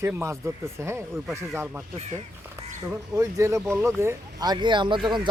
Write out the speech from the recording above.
সে মাছ ধরতেছে, হ্যাঁ, ওই পাশে জাল মারতেছে। তখন ওই জেলে বলল যে আগে আমরা যখন